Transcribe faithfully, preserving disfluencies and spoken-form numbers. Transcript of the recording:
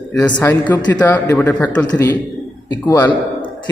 যে sine cube theta divided factorial three equal.